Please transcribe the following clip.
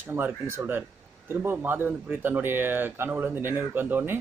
இருக்குன்னு சொல்றாரு. திரும்ப மாதவேந்திரபுரி தன்னுடைய கனவுலேருந்து நினைவுக்கு வந்தோடனே.